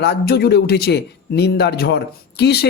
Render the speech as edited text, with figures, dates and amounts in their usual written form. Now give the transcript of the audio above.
রাজ্য জুড়ে উঠেছে নিন্দার ঝড়। কি সে?